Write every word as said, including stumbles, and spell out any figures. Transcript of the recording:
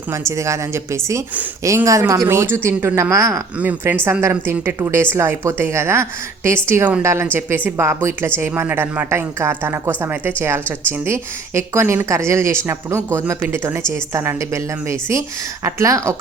మంచిది కాదని చెప్పేసి. ఏం కాదు మమ్మీ, రోజు తింటున్నామా మేము ఫ్రెండ్స్ అందరం తింటే టూ డేస్లో అయిపోతాయి కదా, టేస్టీగా ఉండాలని చెప్పేసి బాబు ఇట్లా చేయమన్నాడు అనమాట. ఇంకా తన కోసం అయితే చేయాల్సి వచ్చింది. ఎక్కువ నేను కర్జలు చేసినప్పుడు గోధుమ పిండితోనే చేస్తానండి, బెల్లం వేసి. అట్లా.